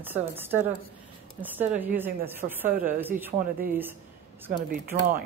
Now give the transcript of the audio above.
So instead of using this for photos, each one of these is going to be drawing.